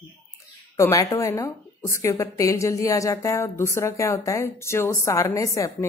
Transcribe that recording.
Tomato है ना, उसके ऊपर तेल जल्दी आ जाता है। और दूसरा क्या होता है, जो सारनेस है अपने।